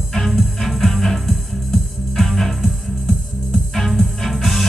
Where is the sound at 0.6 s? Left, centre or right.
Centre.